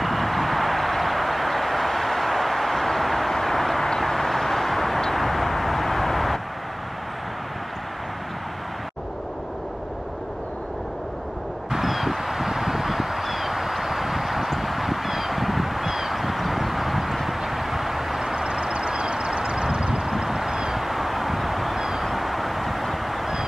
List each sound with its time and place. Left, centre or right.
0.0 s vehicle: centre
11.7 s a sound: centre
18.2 s vehicle: centre